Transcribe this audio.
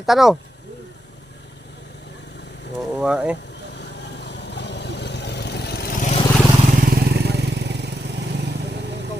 Tano. Oo nga eh.